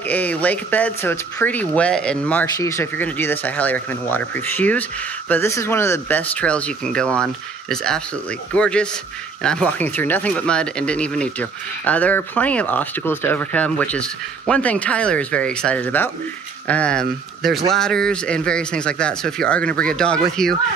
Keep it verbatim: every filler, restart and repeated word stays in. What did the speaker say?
A lake bed, so it's pretty wet and marshy, so if you're gonna do this, I highly recommend waterproof shoes. But this is one of the best trails you can go on. It is absolutely gorgeous, and I'm walking through nothing but mud and didn't even need to. Uh, there are plenty of obstacles to overcome, which is one thing Tyler is very excited about. Um, there's ladders and various things like that, so if you are gonna bring a dog with you,